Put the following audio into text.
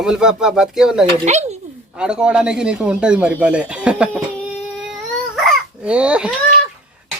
అమలు పాప బతికే ఉన్నది అది. ఆడుకోవడానికి నీకు ఉంటది మరి భలే. ఏ.